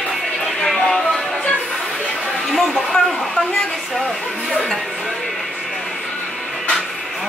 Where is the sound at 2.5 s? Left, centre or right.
Centre.